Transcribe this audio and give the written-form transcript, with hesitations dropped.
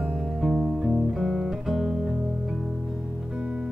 (no speech)